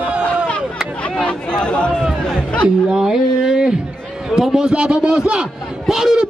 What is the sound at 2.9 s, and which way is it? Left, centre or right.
A man's voice, centre.